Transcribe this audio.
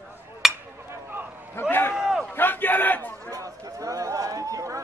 Come get it! Come get it!